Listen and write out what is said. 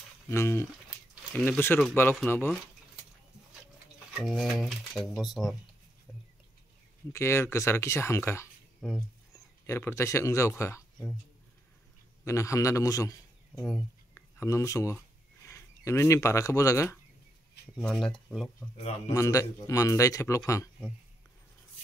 Nwng emni bwswk rok balok khna bo? Emni 1 bosor. Hwnkhe kwcharo kisa hamkha. Erpore taisa wngjaokha. Hwnkhe nwng hamna da muchung? Hamna muchungo. Emni nini para khe bo jaga? Mandai Theplokphang. Mandai Theplokphang.